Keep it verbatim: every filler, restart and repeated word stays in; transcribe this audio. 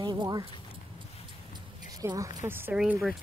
Anymore. Yeah, that's the rainbird.